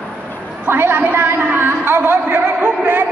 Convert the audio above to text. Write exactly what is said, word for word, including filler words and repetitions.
ขอให้รับไม่ได้นะคะ เอาขอเสียงให้กุ้งแดง